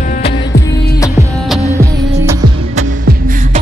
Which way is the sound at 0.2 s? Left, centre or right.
Left.